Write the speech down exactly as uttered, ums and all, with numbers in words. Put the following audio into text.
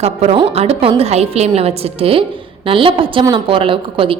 அப்புறம் அடுப்பை வந்து ஹை ஃப்ளேமில் வச்சுட்டு நல்லா பச்சை மணம் போகிற அளவுக்கு கொதிக்க.